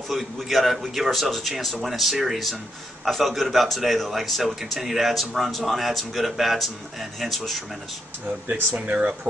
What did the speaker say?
Hopefully we give ourselves a chance to win a series, and I felt good about today, though. Like I said, we continue to add some runs on, add some good at-bats, and Hintz was tremendous. Big swing there.